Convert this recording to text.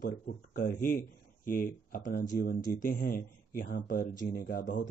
ऊपर उठकर ही ये अपना जीवन जीते हैं। यहाँ पर जीने का बहुत।